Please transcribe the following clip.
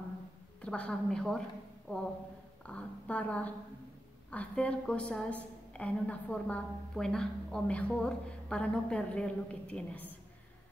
trabajar mejor o para hacer cosas en una forma buena o mejor para no perder lo que tienes.